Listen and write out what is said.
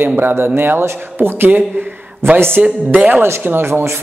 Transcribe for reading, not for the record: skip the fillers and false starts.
Lembrada nelas, porque vai ser delas que nós vamos